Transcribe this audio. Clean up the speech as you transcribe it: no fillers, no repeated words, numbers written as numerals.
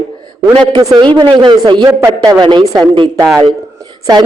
உனக்கு செய்வினைகள் செய்யப்பட்டவனை சந்தித்தாள்.